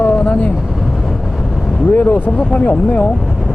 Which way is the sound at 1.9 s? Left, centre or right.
Left.